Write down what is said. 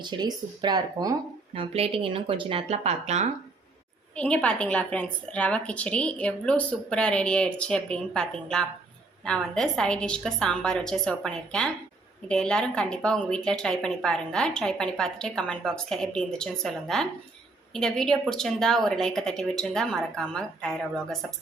கிச்சடி சூப்பராக இருக்கும். நம்ம பிளேட்டிங் இன்னும் கொஞ்சம் நேரத்தில் பார்க்கலாம். இங்கே பார்த்தீங்களா ஃப்ரெண்ட்ஸ், ரவை கிச்சடி எவ்வளோ சூப்பராக ரெடி ஆயிடுச்சு அப்படின்னு பார்த்தீங்களா? நான் வந்து சைட் டிஷ்க்கு சாம்பார் வச்சு சர்வ் பண்ணியிருக்கேன். இது எல்லோரும் கண்டிப்பாக உங்கள் வீட்டில் ட்ரை பண்ணி பாருங்கள். ட்ரை பண்ணி பார்த்துட்டு கமெண்ட் பாக்ஸில் எப்படி இருந்துச்சுன்னு சொல்லுங்கள். இந்த வீடியோ பிடிச்சிருந்தா ஒரு லைக்கை தட்டி விட்டுருங்க. மறக்காமல் டயரா வ்ளாகை சப்ஸ்கிரைப்.